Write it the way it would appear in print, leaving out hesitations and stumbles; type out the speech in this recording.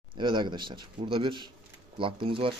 Evet arkadaşlar, burada bir kulaklığımız var.